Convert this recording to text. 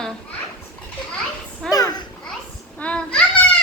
ఆ.